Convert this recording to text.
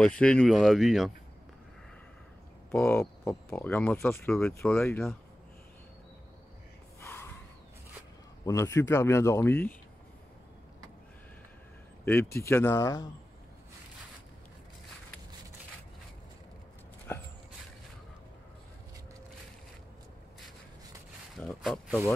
C'est nous dans la vie, hein. Regarde-moi ça, ce lever de soleil, là. On a super bien dormi. Et les petits canards. Hop, ça va.